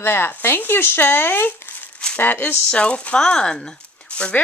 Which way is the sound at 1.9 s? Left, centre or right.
Centre.